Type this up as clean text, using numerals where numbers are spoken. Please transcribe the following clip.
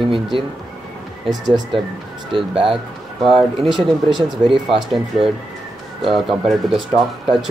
Engine. It's just a still back, but initial impressions very fast and fluid compared to the stock touch.